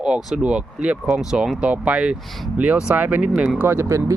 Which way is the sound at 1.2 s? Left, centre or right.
Centre.